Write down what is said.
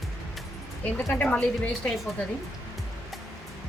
ఎందుకంటే మళ్ళీ ఇది వేస్ట్ అయిపోతుంది.